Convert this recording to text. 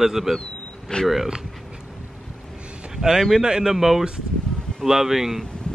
Elizabeth Urios. And I mean that in the most loving,